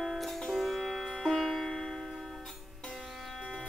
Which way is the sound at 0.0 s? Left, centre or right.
Centre.